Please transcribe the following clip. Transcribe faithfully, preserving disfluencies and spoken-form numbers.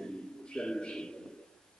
A felelősséget.